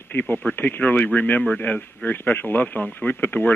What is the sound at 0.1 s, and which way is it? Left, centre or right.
Speech, left.